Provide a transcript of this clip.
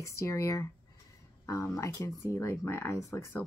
Exterior. I can see like my eyes look so